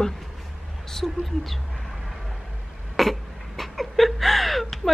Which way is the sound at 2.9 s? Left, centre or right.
Centre.